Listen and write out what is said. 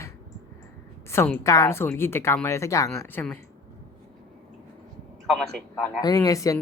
สงกรานต์ศูนย์กิจกรรมอะไรสักอย่างอะใช่ไหม เข้ามาสิตอนเนี้ย แล้วยังไงเซียน